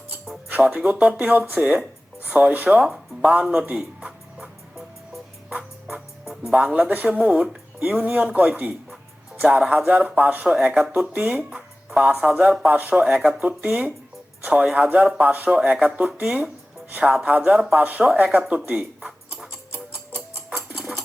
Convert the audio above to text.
সঠিক উত্তরটি হচ্ছে 652টি। বাংলাদেশে মোট ইউনিয়ন কয়টি? 4571টি, 5571টি, 6571টি, 7571টি।